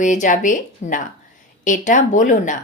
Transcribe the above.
যাবে না, এটা বলো না।